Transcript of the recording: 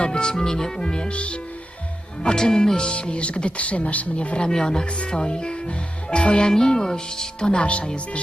Zdobyć mnie nie umiesz. O czym myślisz, gdy trzymasz mnie w ramionach swoich? Twoja miłość to nasza jest.